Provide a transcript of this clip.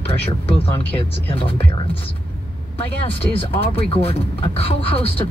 Pressure both on kids and on parents. My guest is Aubrey Gordon, a co-host of